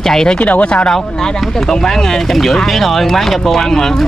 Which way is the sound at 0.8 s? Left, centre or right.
Centre.